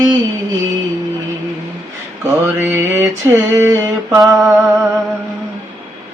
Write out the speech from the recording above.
করেছে পার।